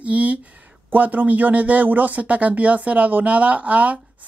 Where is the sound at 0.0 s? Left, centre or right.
Right.